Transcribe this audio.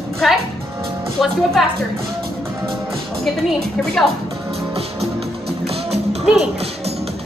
Okay? So let's do it faster. Let's get the knee. Here we go. Knee.